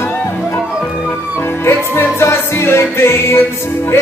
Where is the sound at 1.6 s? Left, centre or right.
Left.